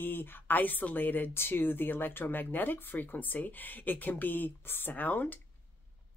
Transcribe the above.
Isolated to the electromagnetic frequency. It can be sound.